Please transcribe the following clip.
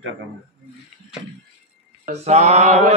टाका. साव.